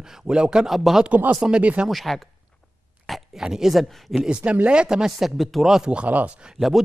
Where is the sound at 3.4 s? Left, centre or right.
Centre.